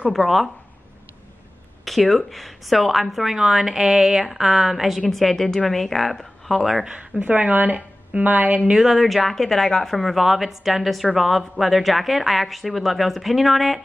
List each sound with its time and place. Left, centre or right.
0.1 s speech: centre
1.9 s a woman's voice: centre
5.1 s a woman's voice: centre
6.9 s speech: right
8.7 s speech: centre